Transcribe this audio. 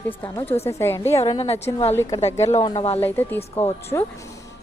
చూపిస్తాను, చూసేసేయండి. ఎవరైనా నచ్చిన వాళ్ళు ఇక్కడ దగ్గరలో ఉన్న వాళ్ళు అయితే తీసుకోవచ్చు.